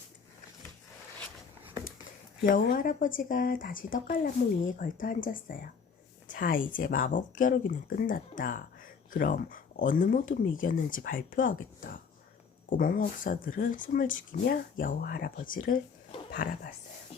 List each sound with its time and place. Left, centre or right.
2.4 s speech: left